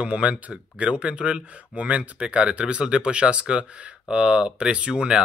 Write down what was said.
Un moment greu pentru el, un moment pe care trebuie să-l depășească, presiunea.